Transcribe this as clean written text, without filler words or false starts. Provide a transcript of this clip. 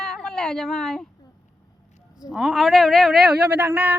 หมดแล้วใช่ไหม อ๋อ เอาเร็วเร็วเร็ว โยนไปทางหน้า